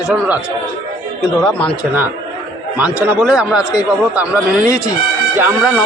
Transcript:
আছে, কিন্তু ওরা মানছে না। মানছে না বলে আমরা আজকে এই অবরোধ আমরা মেনে নিয়েছি যে আমরা।